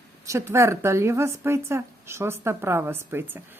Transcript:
Четверта ліва спиця, шоста права спиця.